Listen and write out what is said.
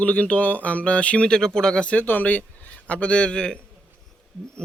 এগুলো কিন্তু আমরা সীমিত একটা প্রোডাক্ট আছে, তো আমরা আপনাদের।